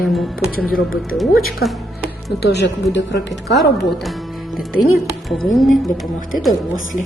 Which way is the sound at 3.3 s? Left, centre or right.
Centre.